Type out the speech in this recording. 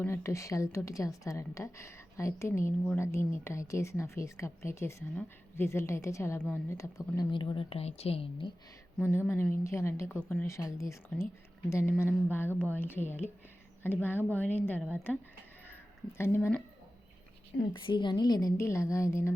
Coconut shell తోటి చేస్తారంట. అయితే నేను కూడా దీన్ని ట్రై చేసి నా ఫేస్కి అప్లై చేశాను. రిజల్ట్ అయితే చాలా బాగుంది. తప్పకుండా మీరు కూడా ట్రై చేయండి. ముందుగా మనం ఏం చేయాలంటే కోకోనట్ షెల్ తీసుకొని దాన్ని మనం బాగా బాయిల్ చేయాలి. అది బాగా బాయిల్ అయిన తర్వాత దాన్ని మనం మిక్సీ కానీ లేదంటే ఇలాగా ఏదైనా.